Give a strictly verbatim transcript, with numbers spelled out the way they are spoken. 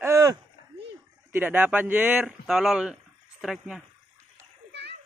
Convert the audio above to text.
Eh, tidak dapat anjir, tolol strike-nya.